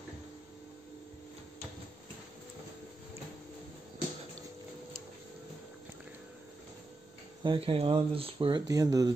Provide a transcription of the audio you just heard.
Okay, Islanders, we're at the end of the